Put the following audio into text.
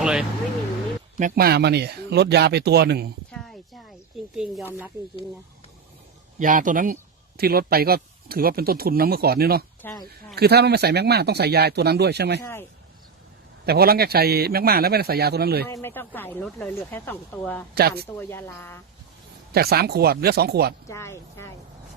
เลย ไม่มีไม่ แมกมามานี่ลดยาไปตัวหนึ่ง ใช่ใช่จริง ๆ ยอมรับจริงๆนะ ยาตัวนั้นที่ลดไปก็ถือว่าเป็นต้นทุนนะเมื่อก่อนนี่เนาะ ใช่ใช่ คือถ้าเราไม่ใส่แมกมาต้องใส่ยาตัวนั้นด้วยใช่ไหม ใช่ แต่พอหลังจากใส่แมกมาแล้วไม่ได้ใส่ยาตัวนั้นเลย ไม่ต้องใส่ลดเลยเหลือแค่สองตัว จาก สามตัวยาลา จาก3 ขวดเหลือ2 ขวด ใช่ใช่